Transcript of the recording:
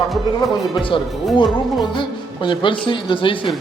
அங்கிட்டுக்கெல்லாம் கொஞ்சம் பெருசாக இருக்குது. ஒவ்வொரு ரூமும் வந்து கொஞ்சம் பெருசு, இந்த சைஸ் இருக்குது.